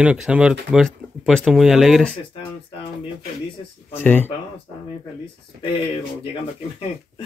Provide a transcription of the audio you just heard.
Que se han puesto muy alegres. Estaban bien felices. Cuando estaban bien felices, pero llegando aquí me...